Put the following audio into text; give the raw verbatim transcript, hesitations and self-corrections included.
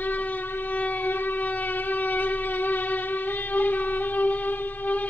(no speech)